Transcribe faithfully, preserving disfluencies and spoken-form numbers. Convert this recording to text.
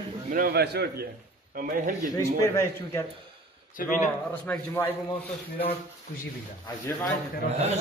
من وشورتیه. اما هل قد ليش بير باي شو قال؟ چه بینه؟ رسمك جماعي بو موتوش ميلان كوجي بيلا. عجيب عجيب.